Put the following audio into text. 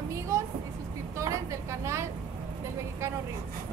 Amigos y suscriptores del canal del Mexicano Ríos.